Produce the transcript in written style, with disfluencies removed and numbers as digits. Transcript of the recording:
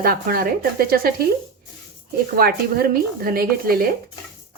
दाखवणार आहे. तर त्याच्यासाठी एक वाटीभर मी धने घेतलेले आहेत.